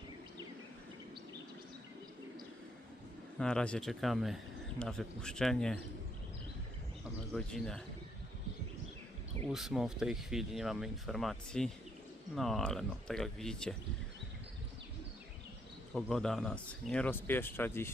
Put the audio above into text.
Na razie czekamy na wypuszczenie. Mamy godzinę 8 w tej chwili, nie mamy informacji. No ale no, tak jak widzicie, pogoda nas nie rozpieszcza dziś.